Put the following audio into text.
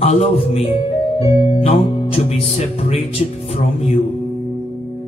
Allow me not to be separated from you.